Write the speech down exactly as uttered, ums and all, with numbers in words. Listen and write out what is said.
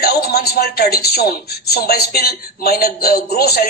Auch manchmal Tradition. Zum Beispiel meine äh, Großeltern.